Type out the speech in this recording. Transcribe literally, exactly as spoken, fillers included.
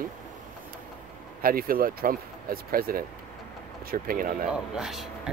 How do you feel about Trump as president? What's your opinion on that? Oh, gosh.